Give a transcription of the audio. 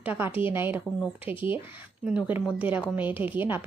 কাটিয়ে নেয় এরকম নখ ঠেকিয়ে, নখের মধ্যে এরকম এ ঠেকিয়ে।